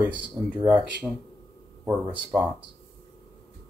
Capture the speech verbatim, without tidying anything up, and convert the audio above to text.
Voice in direction or response.